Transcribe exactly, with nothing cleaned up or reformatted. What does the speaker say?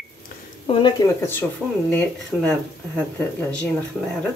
وهنا كما كتشوفوا ملي خمار هاد العجينة خمارت.